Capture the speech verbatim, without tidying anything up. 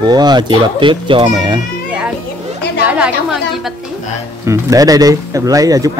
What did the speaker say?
Của chị Bạch Tuyết cho mẹ. Dạ, gửi lời cảm ơn chị Bạch Tuyết. Ừ, để đây đi, em lấy ra chút.